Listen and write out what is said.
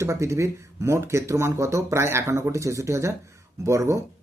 বা পৃথিবীর মোট ক্ষেত্রমান কত? প্রায় 51,66,000 বর্গ।